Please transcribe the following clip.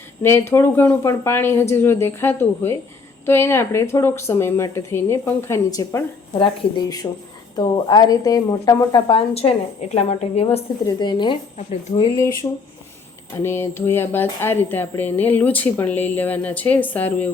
ને થોડું ઘણું પણ પાણી હજી જો દેખાતું હોય તો એને આપણે થોડોક સમય માટે થઈને પંખા નીચે પણ રાખી દઈશું. તો આ રીતે મોટા મોટા પાન છે ને, એટલા માટે વ્યવસ્થિત રીતે એને આપણે ધોઈ લઈશું અને ધોયા બાદ આ રીતે આપણે એને લૂછી પણ લઈ લેવાના છે સારું એવું.